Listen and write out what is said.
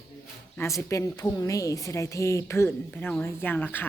น่าสิเป็นพรุ่งนี้สิได้เทพื้นพี่น้องเอ้ยอย่างละค่ะ